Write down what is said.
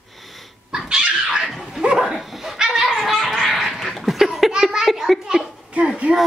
Good girl.